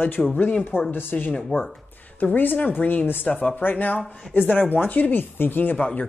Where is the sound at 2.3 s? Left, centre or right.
Left.